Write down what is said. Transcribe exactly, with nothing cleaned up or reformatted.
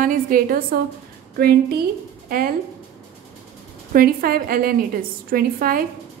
One is greater, so twenty L, twenty-five L N it is twenty-five.